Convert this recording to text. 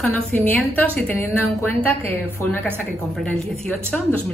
Conocimientos y teniendo en cuenta que fue una casa que compré en el 18, en